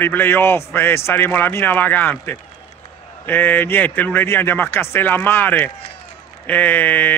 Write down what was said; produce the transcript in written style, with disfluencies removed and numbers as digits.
I playoff e saremo la mina vacante. Niente, lunedì andiamo a Castellammare.